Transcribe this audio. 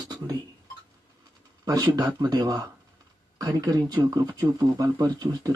పరిశుద్ధాత్మదేవా, కనికరించు, కృపచూపు, బలపరచు.